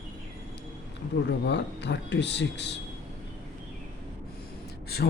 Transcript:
Root over 36।